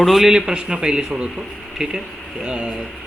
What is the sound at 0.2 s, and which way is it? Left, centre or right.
Speech, centre.